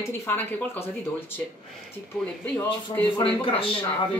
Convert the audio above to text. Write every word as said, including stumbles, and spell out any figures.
Di fare anche qualcosa di dolce, tipo le brioche. Ci fanno fare ingrassare.